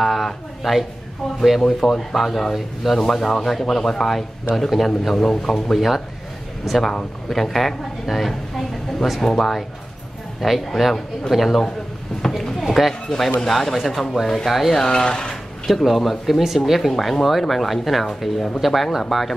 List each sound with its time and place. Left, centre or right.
0.0 s a sound: centre
1.6 s speech: centre
10.8 s speech: centre
14.7 s speech: centre
15.6 s speech: centre